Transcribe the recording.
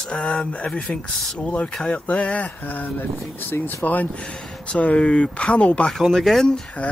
Everything's all okay up there. Everything seems fine. So panel back on again.